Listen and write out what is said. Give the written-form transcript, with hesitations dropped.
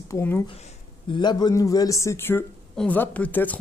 Pour nous, la bonne nouvelle, c'est que on va peut-être